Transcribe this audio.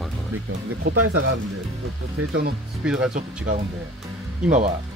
できてます。で、個体差があるんで、ちょっと成長のスピードがちょっと違うんで、今は。